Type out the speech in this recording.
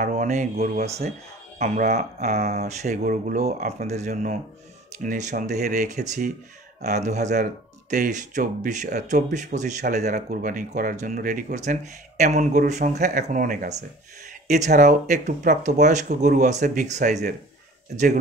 আরও অনেক গরু আছে। আমরা সেই গরুগুলো আপনাদের জন্য নিঃসন্দেহে রেখেছি। 2023, 24, 24-25 সালে যারা কুরবানি করার জন্য রেডি করছেন, এমন গরুর সংখ্যা এখন অনেক আছে। এছাড়াও একটু প্রাপ্তবয়স্ক গরু আছে বিগ সাইজের, যেগুলো।